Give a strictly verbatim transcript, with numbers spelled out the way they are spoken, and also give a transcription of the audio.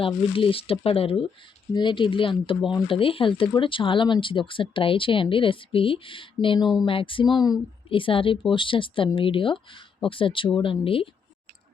రవ్వ ఇడ్లీ ఇష్టపడరు. మిల్లెట్ ఇడ్లీ అంత బాగుంటుంది, హెల్త్ కూడా చాలా మంచిది. ఒకసారి ట్రై చేయండి రెసిపీ. నేను మ్యాక్సిమం ఈసారి పోస్ట్ చేస్తాను వీడియో, ఒకసారి చూడండి.